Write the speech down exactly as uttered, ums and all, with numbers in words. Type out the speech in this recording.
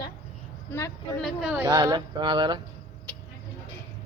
नागपूरला. काय आलं? कोणाला आलं?